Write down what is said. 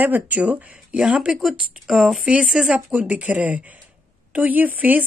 बच्चों, यहाँ पे कुछ फेसेस आपको दिख रहे हैं, तो ये फेस।